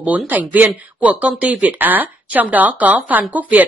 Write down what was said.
4 thành viên của công ty Việt Á, trong đó có Phan Quốc Việt.